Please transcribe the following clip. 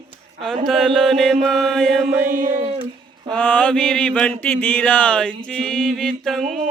అంతలోనే మాయమయ్యే ఆవిరి వంటిదిరా జీవితం.